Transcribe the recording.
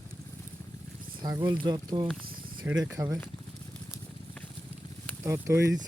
ছাগল যত ছেড়ে খাবে ততই।